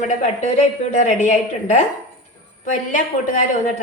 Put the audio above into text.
നമ്മുടെ ഭട്ടൂര ഇപ്പോൾ ഇവിടെ റെഡി ആയിട്ടുണ്ട്. അപ്പോൾ എല്ലാ കൂട്ടുകാരും ഒന്ന്